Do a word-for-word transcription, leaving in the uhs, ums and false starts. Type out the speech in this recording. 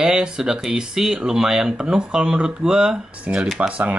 Oke, sudah keisi, lumayan penuh kalau menurut gua. Tinggal dipasang.